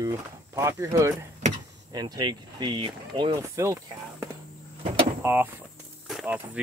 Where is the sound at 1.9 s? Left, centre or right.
Right.